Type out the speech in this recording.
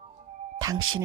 당신을.